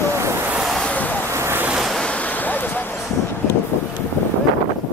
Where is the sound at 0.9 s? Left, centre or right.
Centre.